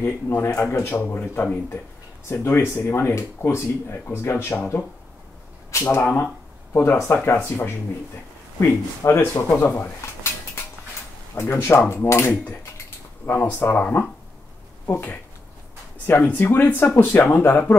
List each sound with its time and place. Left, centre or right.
0.0 s speech: left
5.7 s speech: left
9.6 s dishes: left
11.3 s speech: left
13.2 s speech: left